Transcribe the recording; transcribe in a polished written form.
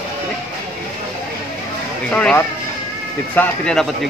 Sorry. Ring 4. Pizza akhirnya dapat juga.